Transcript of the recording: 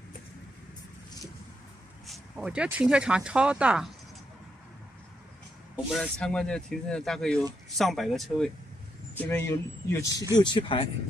哦，这停车场超大。我们来参观这个停车场，大概有上百个车位，这边有六七排。